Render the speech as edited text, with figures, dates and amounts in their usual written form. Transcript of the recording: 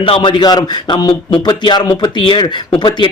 2ஆம் அதிகாரம் நாம் 36, 37, 38.